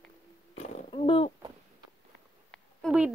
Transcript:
Boop. We.